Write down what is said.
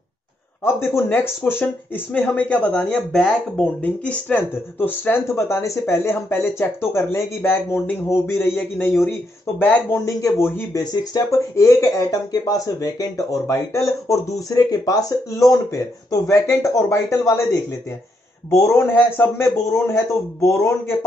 अब देखो next question, इसमें हमें क्या बतानी है, बैक बॉन्डिंग की स्ट्रेंथ। तो स्ट्रेंथ बताने से पहले हम पहले चेक तो कर लें कि बैक बॉन्डिंग हो भी रही है कि नहीं हो रही। तो बैक बॉन्डिंग के वही बेसिक स्टेप, एक एटम के पास वैकेंट ऑर्बिटल और दूसरे के पास लोन पेयर। तो वैकेंट ऑर्बिटल वाले देख लेते हैं, बोरोन है, सब में बोरोन है, तो बोरोन के